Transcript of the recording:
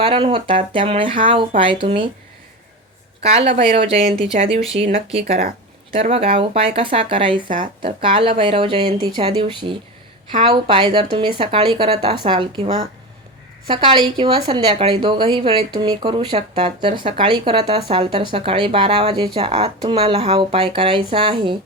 निवारण होतात. त्यामुळे हा उपाय तुम्ही कालभैरव जयंतीच्या दिवशी नक्की करा. तर बघा, उपाय कसा करायचा. तर कालभैरव जयंतीच्या दिवशी हा उपाय जर तुम्ही सकाळी करत असाल किंवा सकाळी किंवा संध्याकाळी दोघंही वेळेत तुम्ही करू शकता. जर सकाळी करत असाल तर सकाळी 12 वाजेच्या आत तुम्हाला हा उपाय करायचा आहे.